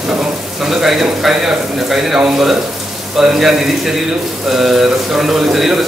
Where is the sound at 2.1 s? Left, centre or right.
Right.